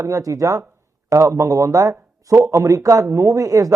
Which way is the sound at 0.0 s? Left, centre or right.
Right.